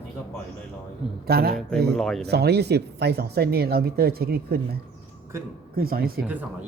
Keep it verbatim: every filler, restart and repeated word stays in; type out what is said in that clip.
นี่ก็ปล่อยลอย อืม จานละ ตอนนี้มันลอยอยู่นะ สองร้อยยี่สิบไฟสองเส้นนี่เรามิเตอร์เช็คนี่ขึ้นไหม ขึ้น ขึ้นสองร้อยยี่สิบ ขึ้นสองร้อย